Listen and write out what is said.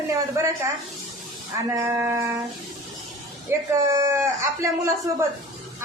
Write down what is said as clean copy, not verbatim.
धन्यवाद बरं का. आणि एक आपल्या मुलासोबत.